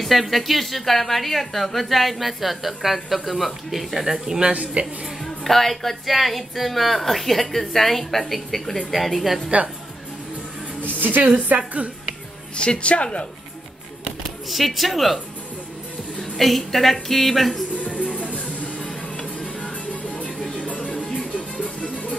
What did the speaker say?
久々九州からもありがとうございます。あと監督も来ていただきまして、かわいこちゃん、いつもお客さん引っ張ってきてくれてありがとう。七作しちゃうしちゃう、いただきます。